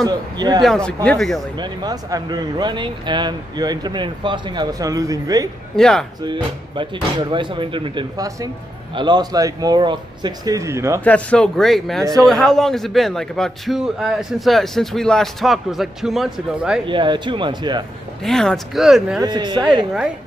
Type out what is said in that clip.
So, yeah, you're down significantly. Many months I'm doing running and your intermittent fasting. I was now losing weight. Yeah. So by taking your advice of intermittent fasting, I lost like more of 6 kg, you know? That's so great, man. Yeah, so how long has it been? Like about two, since we last talked, it was like 2 months ago, right? Yeah, 2 months, yeah. Damn, that's good, man. That's exciting, right?